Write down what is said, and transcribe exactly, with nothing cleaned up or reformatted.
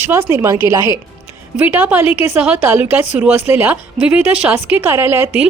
विश्वास निर्माण केला आहे. विटा पालिकेसह तालुक्यात सुरू असलेल्या विविध शासकीय कार्यालयातील.